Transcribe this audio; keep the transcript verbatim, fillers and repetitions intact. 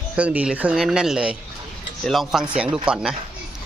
เครื่องดีหรือเครื่องแน่น ๆ เลย เดี๋ยวลองฟังเสียงดูก่อนนะ